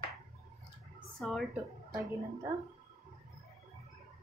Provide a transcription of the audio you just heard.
Salt తగినంత.